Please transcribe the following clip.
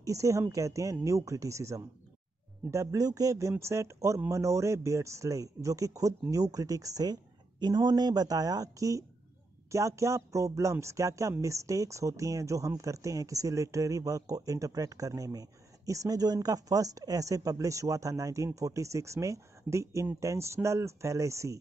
इसे हम कहते हैं new criticism. W.K. विम्सेट और मनोरे बियर्ड्सले, जो कि खुद न्यू क्रिटिक्स थे, इन्होंने बताया कि क्या क्या प्रॉब्लम्स, क्या क्या मिस्टेक्स होती हैं जो हम करते हैं किसी लिटरेरी वर्क को इंटरप्रेट करने में। इसमें जो इनका फर्स्ट ऐसे पब्लिश हुआ था 1946 में, the intentional fallacy.